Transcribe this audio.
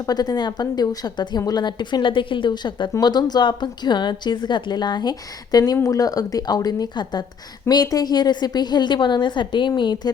पद्धतीने आपण देऊ शकतात. हे मुलांना टिफिनला देखील देऊ शकतात. मधून जो आपण चीज घातलेला आहे त्यांनी मुलं अगदी आवडीने खातात. मी इथे ही रेसिपी हेल्दी बनवण्यासाठी मी इथे